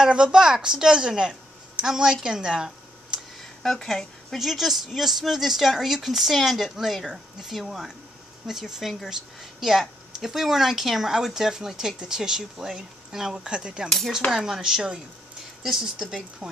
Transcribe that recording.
Out of a box, doesn't it? I'm liking that. Okay, but you'll smooth this down, or you can sand it later if you want with your fingers. Yeah, if we weren't on camera, I would definitely take the tissue blade and I would cut that down. But here's what I want to show you. This is the big point.